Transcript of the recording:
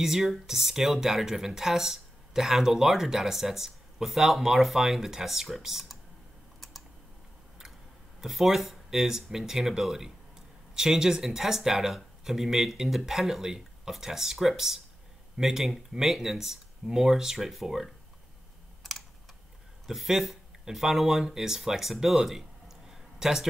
Easier to scale data-driven tests to handle larger data sets without modifying the test scripts. The fourth is maintainability. Changes in test data can be made independently of test scripts, making maintenance more straightforward. The fifth and final one is flexibility. Testers